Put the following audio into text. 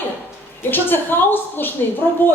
Якщо це хаос сплошний в роботі.